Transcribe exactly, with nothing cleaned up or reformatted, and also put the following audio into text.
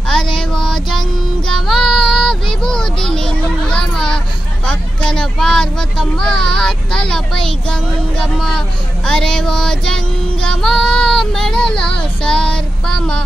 అరే ఓ జంగమా విభూది లింగమా, పక్కన పార్వతమ్మ తలపై గంగమ్మ. అరే ఓ జంగమా మెడలో సర్పమా.